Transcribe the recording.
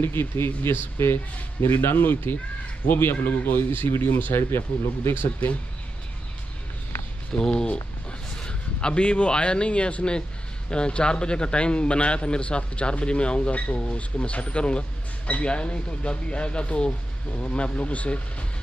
की थी, जिस पे मेरी डन हुई थी, वो भी आप लोगों को इसी वीडियो में साइड पे आप लोग देख सकते हैं। तो अभी वो आया नहीं है, उसने 4 बजे का टाइम बनाया था मेरे साथ कि 4 बजे मैं आऊँगा तो उसको मैं सेट करूँगा। अभी आया नहीं, तो जब भी आएगा तो मैं आप लोगों से।